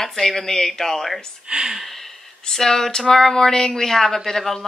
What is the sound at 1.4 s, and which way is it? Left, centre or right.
Speech, right.